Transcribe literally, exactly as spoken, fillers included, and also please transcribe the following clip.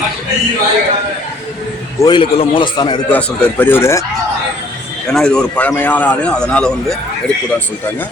கோயிலுக்குள்ள மூலஸ்தானம் எடுக்கூடாதுன்னு சொல்லிட்டாரு பெரியவர். ஏன்னா இது ஒரு பழமையான ஆலயம், அதனால் வந்து எடுக்கக்கூடாதுன்னு சொல்லிட்டாங்க.